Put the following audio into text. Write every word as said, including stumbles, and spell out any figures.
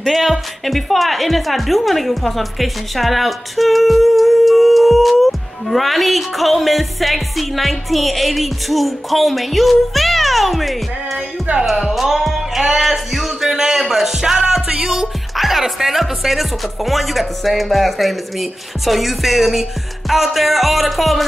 Bell. And before I end this, I do want to give a post notification shout out to Ronnie Coleman, Sexy nineteen eighty-two Coleman. You feel me? Man, you got a long ass username, but shout out to you. I gotta stand up and say this one, because for one, you got the same last name as me. So you feel me? Out there, all the Colemans.